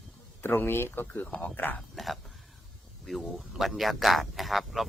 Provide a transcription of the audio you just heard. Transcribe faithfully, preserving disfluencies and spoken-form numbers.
ตรงนี้ก็คือหอกราบนะครับ วิวบรรยากาศนะครับ